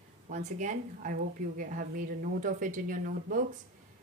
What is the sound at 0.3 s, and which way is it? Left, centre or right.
Speech, right.